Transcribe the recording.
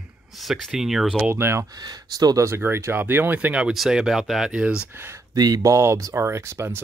16 years old now, still does a great job. The only thing I would say about that is the bulbs are expensive.